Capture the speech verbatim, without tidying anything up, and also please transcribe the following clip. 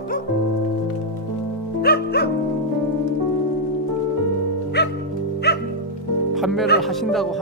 판매를 하신다고.